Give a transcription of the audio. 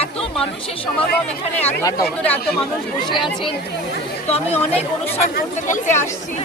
এত মানুষের সমাগম এখানে, এত ধরে এত মানুষ বসে আছেন। তো আমি অনেক অনুষ্ঠান করতে করতে আসছি।